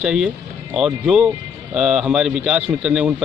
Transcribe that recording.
चाहिए और जो हमारे विकास मित्र ने उन।